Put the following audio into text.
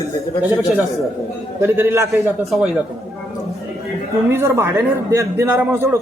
त्याच्यापेक्षा जास्त जातं. कधी कधी लाखही जातं, सव्वाही जातो. तुम्ही जर भाड्याने देणारा माणूस एवढं.